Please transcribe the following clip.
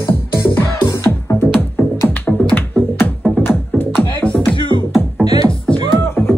X2, X2.